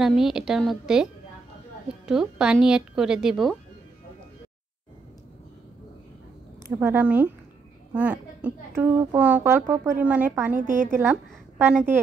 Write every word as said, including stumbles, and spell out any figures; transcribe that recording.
আমি এটার মধ্যে একটু পানি অ্যাড করে দেব। এবার আমি একটু অল্প পরিমাণে পানি দিয়ে দিলাম। পানি দিয়ে।